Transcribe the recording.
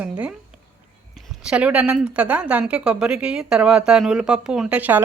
ఉంది. చలివిడి అన్నం కదా, దానికి కొబ్బరికి తర్వాత నూలుపప్పు ఉంటే చాలా.